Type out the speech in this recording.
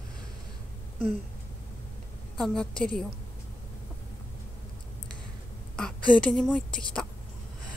うん。頑張ってるよ。あ、プールにも行ってきた。